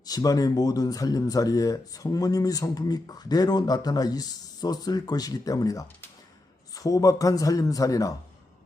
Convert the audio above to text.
집안의 모든 살림살이에 성모님의 성품이 그대로 나타나 있었을 것이기 때문이다. 소박한 살림살이나